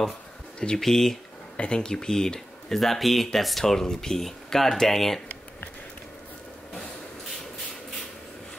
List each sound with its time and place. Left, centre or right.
0.6 s speech: centre
0.8 s speech: centre
1.6 s speech: centre